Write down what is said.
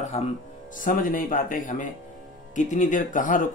हम समझ नहीं पाते कि हमें कितनी देर कहाँ रुकना।